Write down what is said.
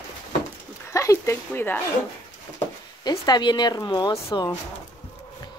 Ay, ten cuidado. Está bien hermoso.